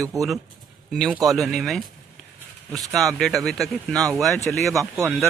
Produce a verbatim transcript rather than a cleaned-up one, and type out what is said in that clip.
Shivpur new colony में, उसका update अभी तक इतना हुआ है। चलिए अब आपको अंदर।